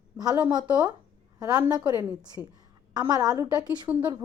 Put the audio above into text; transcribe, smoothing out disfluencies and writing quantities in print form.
ভালো মতো রান্না করে নিচ্ছি। আমার আলুটা কি সুন্দর।